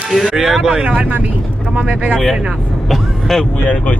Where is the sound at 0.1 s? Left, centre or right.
Centre.